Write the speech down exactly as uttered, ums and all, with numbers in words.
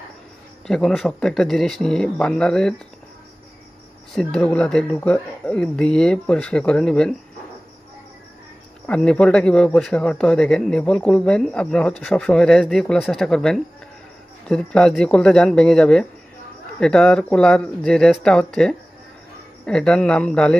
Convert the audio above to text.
যে কোনো শক্ত একটা জিনিস নিয়ে বার্নারের ছিদ্রগুলাতে ঢুকা দিয়ে পরিষ্কার করে নেবেন। আর নিপলটা কীভাবে পরিষ্কার করতে হয় দেখেন, নিপল খুলবেন আপনার হচ্ছে সবসময় রেস দিয়ে খোলার চেষ্টা করবেন, যদি প্লাস দিয়ে খুলতে যান ভেঙে যাবে। এটার খোলার যে রেসটা হচ্ছে এটার নাম ডালি।